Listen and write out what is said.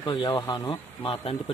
వ్యవహారం మా తండ్రి.